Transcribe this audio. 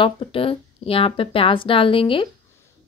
Chopped यहाँ पे प्याज डाल देंगे।